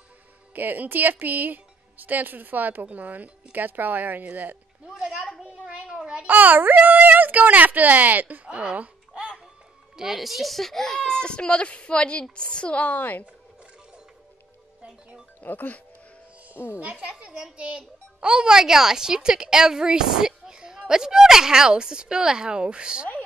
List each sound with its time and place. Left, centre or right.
0.6 s a woman's voice: right
4.8 s a sound: centre
5.9 s babbling: centre
6.2 s a woman's voice: right
8.5 s speech: centre
8.7 s babbling: right
9.9 s a child's voice: centre
12.8 s a woman's voice: left
15.4 s a woman's voice: left
16.5 s a child's voice: left
17.3 s a child's voice: centre